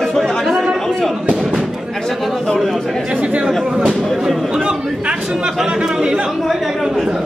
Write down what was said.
एक्सनमा कलाकार आउने होइन।